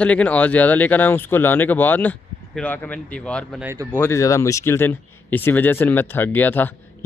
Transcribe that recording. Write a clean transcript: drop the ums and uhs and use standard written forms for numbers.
लेकिन आज ज़्यादा लेकर आया हूँ। उसको लाने के बाद ना फिर आकर मैंने दीवार बनाई तो बहुत ही ज़्यादा मुश्किल थी, इसी वजह से मैं थक गया था।